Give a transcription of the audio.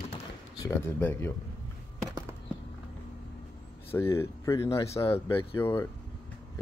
Check out this backyard. So yeah, pretty nice size backyard.